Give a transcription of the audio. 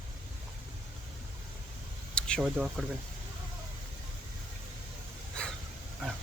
সবাই দোয়া করবেন।